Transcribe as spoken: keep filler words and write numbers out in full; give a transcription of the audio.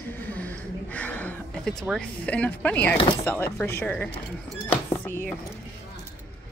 If it's worth enough money, I will sell it for sure. Let's see.